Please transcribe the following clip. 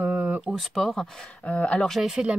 au sport. Alors j'avais fait de la